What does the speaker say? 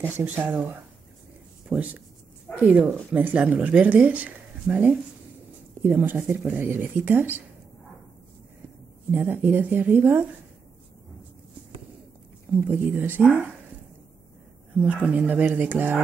He usado, pues he ido mezclando los verdes, ¿vale? Y vamos a hacer por las hierbecitas. Y nada, ir hacia arriba, un poquito así. Vamos poniendo verde claro.